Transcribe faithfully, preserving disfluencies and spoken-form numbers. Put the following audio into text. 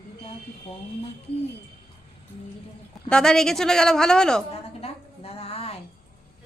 দাদা রেগে চলে গেল, ভালো হলো। দাদাকে ডাক, দাদা আয়।